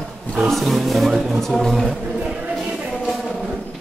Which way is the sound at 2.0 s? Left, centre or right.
Right.